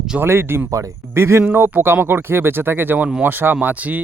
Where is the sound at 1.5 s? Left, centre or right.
Right.